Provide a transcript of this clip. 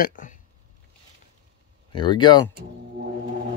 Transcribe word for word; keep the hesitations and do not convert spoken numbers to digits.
Here we go.